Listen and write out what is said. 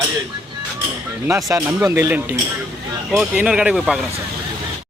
என்ன சார், நம்பி வந்து இல்லைன்ட்டீங்க. ஓகே, இன்னொரு கடைக்கு போய் பார்க்குறேன் சார்.